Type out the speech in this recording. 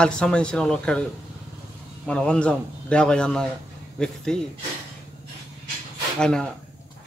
వాళ్ళకి సంబంధించిన వాళ్ళు ఒక్కడు మన వంజం దేవయ్య అన్న వ్యక్తి, ఆయన.